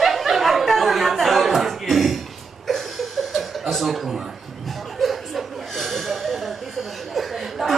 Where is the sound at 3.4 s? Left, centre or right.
Centre.